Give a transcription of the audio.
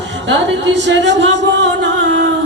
তার কিসের ভাবনা?